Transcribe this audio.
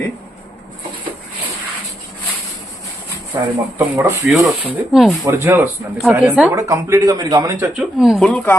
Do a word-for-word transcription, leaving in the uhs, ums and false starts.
శారీ మొత్తం కూడా ప్యూర్ వస్తుంది, ఒరిజినల్ వస్తుందండి. శారీ అంతా కూడా కంప్లీట్ గా మీరు గమనించవచ్చు, ఫుల్.